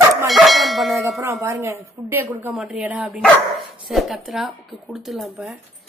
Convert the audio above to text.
பண்ணதுக்கப்புறம் பாருங்க, ஃபுட்டே கொடுக்க மாட்டேறியடா அப்படின்னு கத்துறா. கொடுத்துடலாம் இப்போ.